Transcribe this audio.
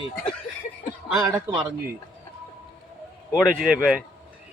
ആ അടക്ക് മറിഞ്ഞു പോയി. ഓടെ ചേപ്പേ.